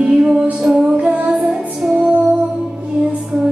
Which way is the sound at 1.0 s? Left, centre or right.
Right.